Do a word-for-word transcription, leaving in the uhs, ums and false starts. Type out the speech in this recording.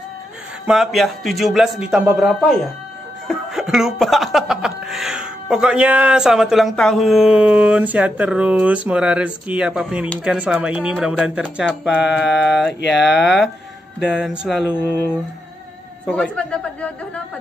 Maaf ya, tujuh belas ditambah berapa ya? Lupa. Pokoknya selamat ulang tahun, sehat terus, murah rezeki, apapun yang diinginkan selama ini mudah-mudahan tercapai ya. Dan selalu pokoknya cepat dapat jodoh napa?